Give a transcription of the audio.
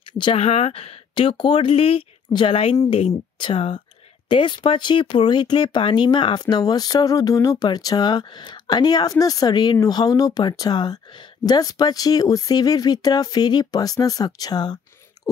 जहाँ त्यो कोर्ली जलाइँदैछ। त्यसपछि पुरोहितले पानीमा आफ्ना वस्त्रहरू धुनुपर्छ अनि आफ्नो शरीर नुहाउनु पर्छ, जसपछि ऊ शिविरभित्र फेरि पस्न सक्छ।